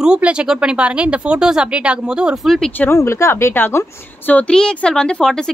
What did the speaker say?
குரூப்பில் check out பண்ணி பாருங்க. இந்த ஃபோட்டோஸ் அப்டேட் ஆகும்போது ஒரு ஃபுல் பிக்சரும் உங்களுக்கு அப்டேட் ஆகும். ஸோ 3XL வந்து 46.